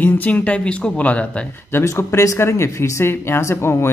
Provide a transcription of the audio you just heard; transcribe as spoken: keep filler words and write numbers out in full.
Hiching type इसको बोला जाता है। जब इसको प्रेस करेंगे फिर से यहाँ से।